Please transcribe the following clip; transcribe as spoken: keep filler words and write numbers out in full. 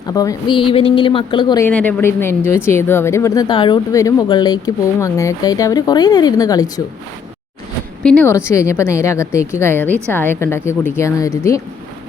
അപ്പം ഈവനിങ്ങിൽ മക്കൾ കുറേ നേരം ഇവിടെ ഇരുന്ന് എൻജോയ് ചെയ്തു. അവർ ഇവിടുന്ന് താഴോട്ട് വരും, മുകളിലേക്ക് പോകും, അങ്ങനെയൊക്കെ ആയിട്ട് അവർ കുറേ നേരം ഇരുന്ന് കളിച്ചു. പിന്നെ കുറച്ച് കഴിഞ്ഞപ്പോൾ നേരെ അകത്തേക്ക് കയറി ചായയൊക്കെ ഉണ്ടാക്കി കുടിക്കാമെന്ന് കരുതി.